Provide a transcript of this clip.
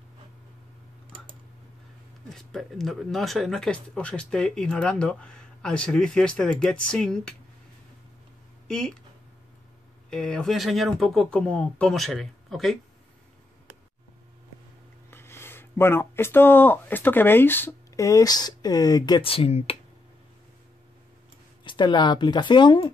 No es que os esté ignorando al servicio este de GetSync. Y os voy a enseñar un poco cómo se ve, ¿ok? Bueno, esto que veis es GetSync. Esta es la aplicación.